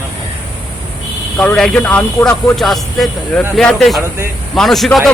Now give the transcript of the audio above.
কারণ একজন আনকোরা কোচ আসতে প্লেয়ারদের মানসিকতা।